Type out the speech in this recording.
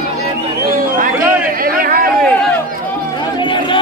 Aquí, Elías Albi.